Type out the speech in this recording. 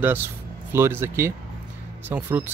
Das flores aqui são frutos.